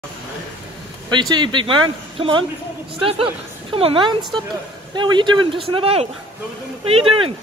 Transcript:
What are you doing, big man? Come on, step up. Come on, man, stop. Yeah, what are you doing pissing about? What are you doing?